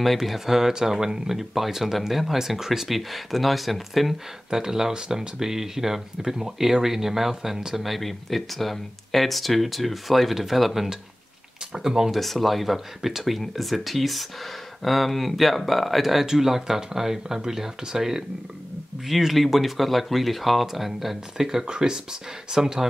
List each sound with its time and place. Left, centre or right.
0.0 s speech: centre
4.5 s speech: centre
11.7 s speech: centre
12.1 s speech: centre